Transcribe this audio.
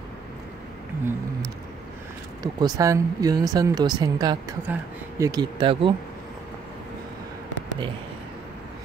또 고산 윤선도 생가터가 여기 있다고. 네.